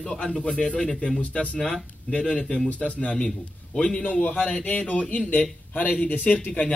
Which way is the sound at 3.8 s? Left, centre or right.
Centre.